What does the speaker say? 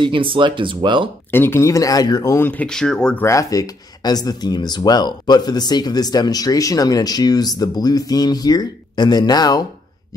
You can select as well, and you can even add your own picture or graphic as the theme as well. But for the sake of this demonstration, I'm going to choose the blue theme here. And then now